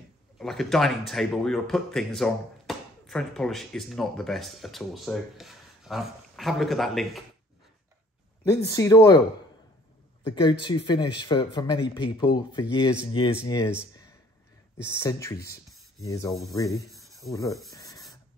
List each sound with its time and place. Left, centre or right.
0.4 s speech: centre
8.6 s speech: centre
10.4 s speech: centre
14.9 s speech: centre
17.2 s rub: centre